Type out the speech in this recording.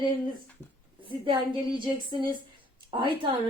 dengeleyeceksiniz. Ay Tanrı.